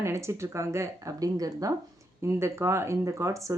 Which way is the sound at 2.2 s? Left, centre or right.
Right.